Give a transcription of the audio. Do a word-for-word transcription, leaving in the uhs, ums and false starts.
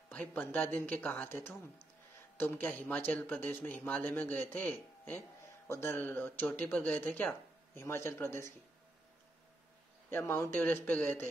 भाई पंद्रह दिन के कहाँ थे तुम? तुम क्या हिमाचल प्रदेश में हिमालय में गए थे, हैं? उधर चोटी पर गए थे क्या हिमाचल प्रदेश की, या माउंट एवरेस्ट पे गए थे?